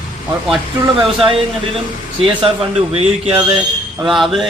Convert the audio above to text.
മറ്റുള്ള വ്യവസായങ്ങളിലും CSR fund ഉപയോഗിക്കാതെ അത്.